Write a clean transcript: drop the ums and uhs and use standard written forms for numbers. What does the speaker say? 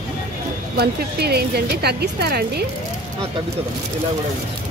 150 range అండి. తగ్గిస్తారా అండి? తగ్గుతుందమ్మా. ఇలా కూడా.